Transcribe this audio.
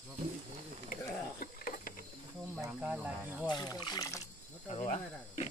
Etu maika lagibo aro. Aro?